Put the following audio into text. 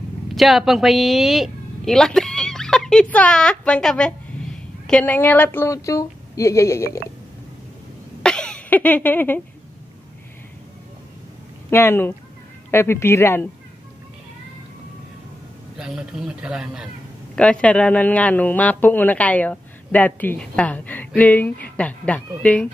Jabang bayi ilat iso abang kabeh. Kene ngelet lucu. Iya. Nganu, kayak bibiran. Jangan jalanan. Kejaranan nganu, mabuk ngono kae ya. Dadi dang ling dang dang ling.